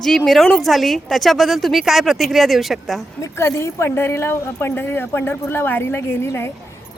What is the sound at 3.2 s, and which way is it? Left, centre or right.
Speech, left.